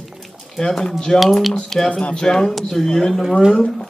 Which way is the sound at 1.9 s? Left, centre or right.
Left.